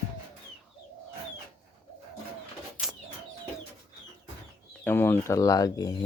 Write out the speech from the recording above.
কেমনটা লাগে।